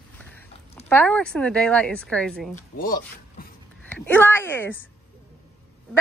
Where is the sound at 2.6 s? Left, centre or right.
Left.